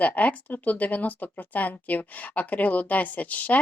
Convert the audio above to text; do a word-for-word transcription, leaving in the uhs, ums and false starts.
Екстра, тут дев'яносто відсотків акрилу, десять процентів.